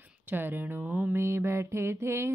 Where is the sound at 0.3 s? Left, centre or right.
Right.